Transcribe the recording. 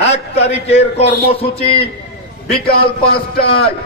1 তারিখের কর্মসূচি বিকাল 5টায়।